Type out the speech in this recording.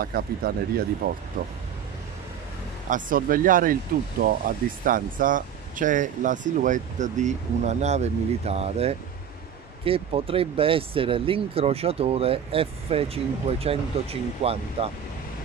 Capitaneria di Porto. A sorvegliare il tutto a distanza c'è la silhouette di una nave militare che potrebbe essere l'incrociatore F-550.